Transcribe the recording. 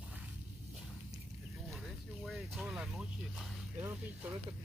Estuvo recio, güey, toda la noche. Era un pinche torrente.